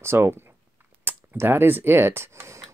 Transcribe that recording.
So that is it.